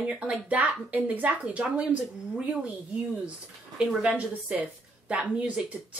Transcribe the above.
And like that, and exactly, John Williams like really used in Revenge of the Sith that music to